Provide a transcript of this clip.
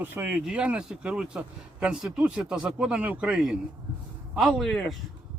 У своїй діяльності керується Конституцією та законами України. Але ж